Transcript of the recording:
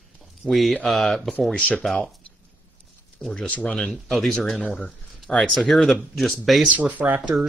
We before we ship out, we're just running. Oh, these are in order. All right, so here are the just base refractors.